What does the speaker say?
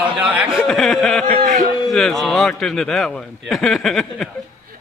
No, actually. Just walked into that one. Yeah.